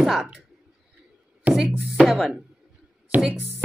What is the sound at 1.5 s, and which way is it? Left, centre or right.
Music, right.